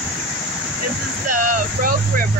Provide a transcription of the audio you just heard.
This is the Rogue River.